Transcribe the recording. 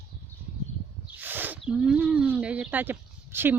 เดี๋ยวยายตาจะชิม